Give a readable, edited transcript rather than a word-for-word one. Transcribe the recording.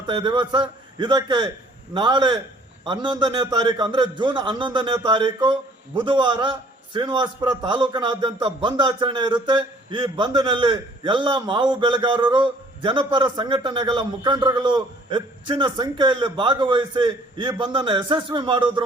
ಇದ್ದೇವೆ ಸರ್. ಇದಕ್ಕೆ ನಾಳೆ 11ನೇ ತಾರೀಕು, ಅಂದರೆ ಜೂನ್ 11ನೇ ತಾರೀಕು ಬುಧವಾರ ಶ್ರೀನಿವಾಸಪುರ ತಾಲೂಕಿನಾದ್ಯಂತ ಬಂದ್ ಆಚರಣೆ ಇರುತ್ತೆ. ಈ ಬಂದ್ನಲ್ಲಿ ಎಲ್ಲ ಮಾವು ಬೆಳೆಗಾರರು, ಜನಪರ ಸಂಘಟನೆಗಳ ಮುಖಂಡರುಗಳು ಹೆಚ್ಚಿನ ಸಂಖ್ಯೆಯಲ್ಲಿ ಭಾಗವಹಿಸಿ ಈ ಬಂದನ್ನು ಯಶಸ್ವಿ ಮಾಡೋದ್ರ.